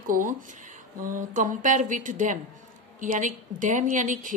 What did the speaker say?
को compare with them, यानी them यानी।